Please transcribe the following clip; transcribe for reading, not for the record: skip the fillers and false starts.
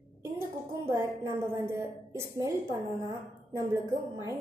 இந்த குக்கும்பர் நம்ம வந்து ஸ்மெல் பண்ணோன்னா நம்மளுக்கு மைண்ட்.